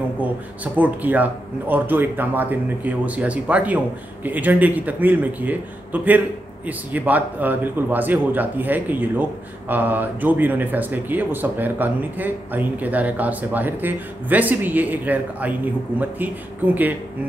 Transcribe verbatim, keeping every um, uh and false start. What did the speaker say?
को सपोर्ट किया और जो इकदाम इन्होंने किए वो सियासी पार्टियों के एजेंडे की तकमील में किए, तो फिर इस ये बात बिल्कुल वाज़ेह हो जाती है कि ये लोग जो भी इन्होंने फ़ैसले किए वो सब गैर कानूनी थे, आइन के दायरे कार से बाहर थे। वैसे भी ये एक गैर आइनी हुकूमत थी, क्योंकि।